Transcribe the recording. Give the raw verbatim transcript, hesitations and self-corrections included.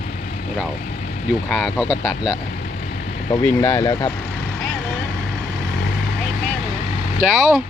ของเรายูคาเขาก็ตัดแล้ว ก็วิ่งได้แล้วครับ แม่เลย แจ๋ว